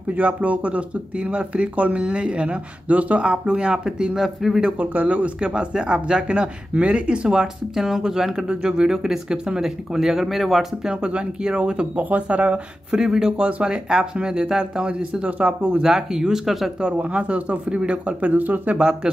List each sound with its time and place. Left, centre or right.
0.1 s speech: right; by 4.6 s centre
4.6 s speech: right; by 10.7 s centre
10.9 s speech: right
12.0 s speech: right
12.9 s speech: centre; by 15.8 s right
15.8 s speech: centre
16.8 s speech: right